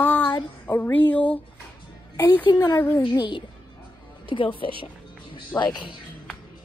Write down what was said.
Rod, a reel, anything that I really need to go fishing. Like,